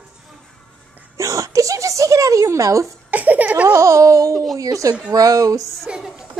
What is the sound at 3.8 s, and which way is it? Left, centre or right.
Speech, right.